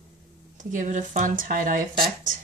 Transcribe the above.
to give it a fun tie-dye effect.